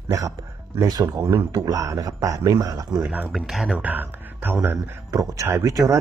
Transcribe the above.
นะครับในส่วนของ1ตุลานะครับ8ไม่มาหลักหน่วยล่างเป็นแค่แนวทางเท่านั้นโปรดใช้วิจาร